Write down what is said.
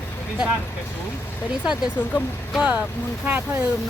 ตัวนี้สั้นแต่สูง ตัวนี้สั้นแต่สูงก็มูลค่าเท่าเดิม